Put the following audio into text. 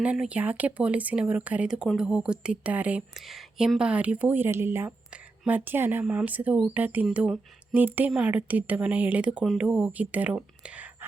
ನನ್ನನ್ನು ಯಾಕೆ ಪೊಲೀಸಿನವರು ಕರೆದುಕೊಂಡು ಹೋಗುತ್ತಿದ್ದಾರೆ ಎಂಬ ಅರಿವೂ ಇರಲಿಲ್ಲ. ಮಧ್ಯಾಹ್ನ ಮಾಂಸದ ಊಟ ತಿಂದು ನಿದ್ದೆ ಮಾಡುತ್ತಿದ್ದವನ ಎಳೆದುಕೊಂಡು ಹೋಗಿದ್ದರು.